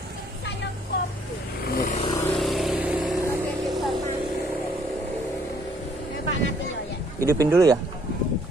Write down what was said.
Hidupin dulu ya.